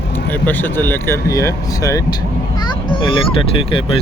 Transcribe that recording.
এই পাশে যে লেকের সাইড, এই লেকটা ঠিক এই পাশ।